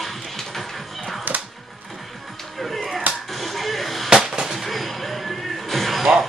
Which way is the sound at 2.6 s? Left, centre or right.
Centre.